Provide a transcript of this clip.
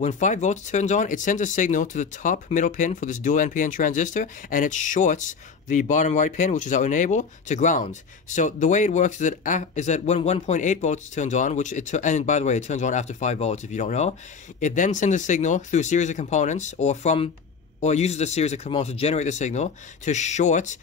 When 5 volts turns on, it sends a signal to the top middle pin for this dual NPN transistor, and it shorts the bottom right pin, which is our enable, to ground. So the way it works is that when 1.8 volts turns on, and by the way, it turns on after 5 volts if you don't know, it then sends a signal through a series of components, or uses a series of components to generate the signal to short